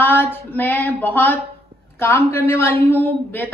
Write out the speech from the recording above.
आज मैं बहुत काम करने वाली हूँ।